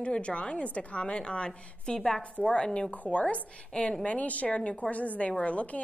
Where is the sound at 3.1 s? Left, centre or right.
Left.